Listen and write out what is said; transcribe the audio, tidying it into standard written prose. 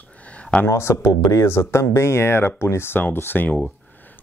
A nossa pobreza também era punição do Senhor.